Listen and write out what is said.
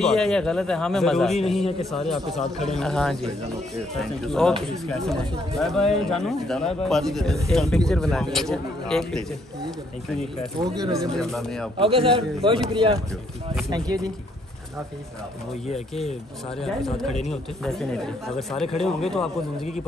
है या गलत है, हमें मजा। ज़रूरी नहीं है कि सारे आपके साथ खड़े हों। हाँ जी, okay. Bye bye जानू, बाय बाय। एक पिक्चर बनानी है, अच्छा एक picture. Thank you ji. Okay sir, बहुत शुक्रिया। Thank you जी। वो ये है कि सारे आपके साथ खड़े नहीं होते। डेफिनेटली। अगर सारे खड़े होंगे तो आपको ज़िंदगी की।